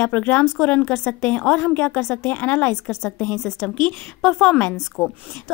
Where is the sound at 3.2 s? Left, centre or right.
Left.